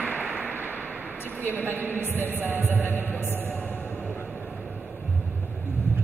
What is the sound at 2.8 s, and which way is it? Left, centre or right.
Music, left.